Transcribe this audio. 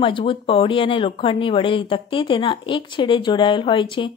મજબૂત પહોળી અને લોખંડની વળેલી તકતી તેના એક છેડે જોડાયેલ હોય છે.